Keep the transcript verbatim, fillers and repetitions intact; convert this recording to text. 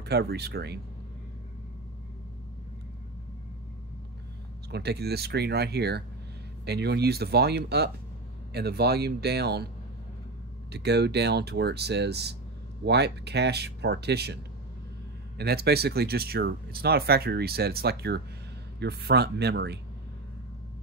Recovery screen. It's gonna take you to this screen right here, and you're gonna use the volume up and the volume down to go down to where it says wipe cache partition. And that's basically just your, it's not a factory reset, it's like your, your front memory.